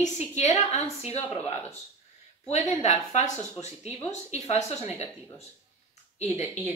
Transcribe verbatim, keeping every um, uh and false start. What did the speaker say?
Ni siquiera han sido aprobados. Pueden dar falsos positivos y falsos negativos. Y, de, y